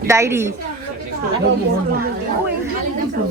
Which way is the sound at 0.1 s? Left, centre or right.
Centre.